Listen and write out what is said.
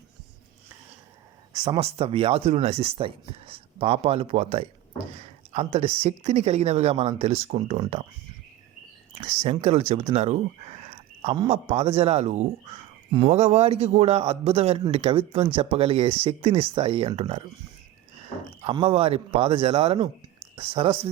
సమస్త వ్యాధులు నశిస్తాయి, పాపాలు పోతాయి. అంతటి శక్తిని కలిగినవిగా మనం తెలుసుకుంటూ ఉంటాం. శంకరులు చెబుతున్నారు, అమ్మ పాదజలాలు మగవాడికి కూడా అద్భుతమైనటువంటి కవిత్వం చెప్పగలిగే శక్తినిస్తాయి అంటున్నారు. అమ్మవారి పాదజలాలను సరస్వతి.